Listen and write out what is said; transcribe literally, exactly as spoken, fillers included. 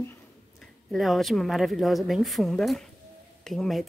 Ela é ótima, maravilhosa, bem funda. Tem um metro.